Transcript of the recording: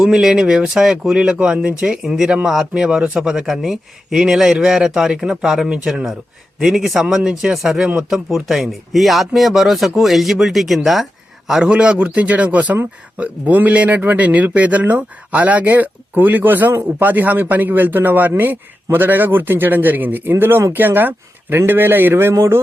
భూమి లేని వ్యవసాయ కూలీలకు అందించే ఇందిరమ్మ ఆత్మీయ భరోసా పథకాన్ని ఈ నెల 26వ తారీఖున ప్రారంభించనున్నారు. దీనికి సంబంధించిన సర్వే మొత్తం పూర్తయింది. ఈ ఆత్మీయ భరోసాకు ఎలిజిబిలిటీ కింద అర్హులుగా గుర్తించడం కోసం భూమి లేనటువంటి నిరుపేదలను, అలాగే కూలి కోసం ఉపాధి హామీ పనికి వెళ్తున్న వారిని మొదటగా గుర్తించడం జరిగింది. ఇందులో ముఖ్యంగా 2023,